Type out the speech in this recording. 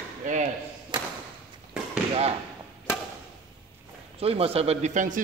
Yes. Yeah. So you must have a defensive